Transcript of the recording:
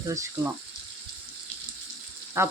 வச்சுக்கலாம்.